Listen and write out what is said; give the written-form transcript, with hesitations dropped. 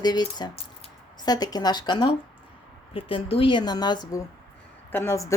Дивіться, все-таки наш канал претендує на назву канал.